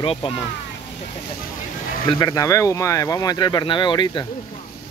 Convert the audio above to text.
Europa, man. Del Bernabéu, mae. Vamos a entrar al Bernabéu ahorita.